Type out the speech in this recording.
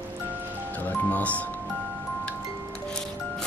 いただきます。